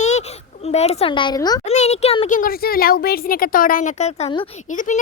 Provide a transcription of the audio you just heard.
Birds ഉണ്ടായിരുന്നു. ഒന്ന് എനിക്കും അമ്മയ്ക്കും കുറച്ച് ലവ് ബേഡ്സിനൊക്കെ തൊടാനൊക്കെ തന്നു. ഇത് പിന്നെ.